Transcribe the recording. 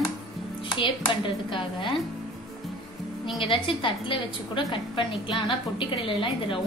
Shape பண்ணுறதுக்காக நீங்கள் ஏதாச்சும் தட்டில் வச்சு கூட கட் பண்ணிக்கலாம். ஆனால் பொட்டி கடையிலலாம் இது ரவுண்ட்.